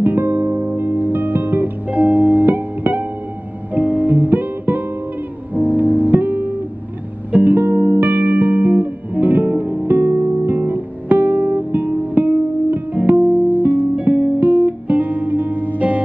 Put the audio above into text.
(no speech)